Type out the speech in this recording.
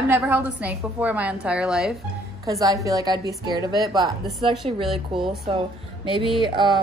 I've never held a snake before in my entire life because I feel like I'd be scared of it, but this is actually really cool. So maybe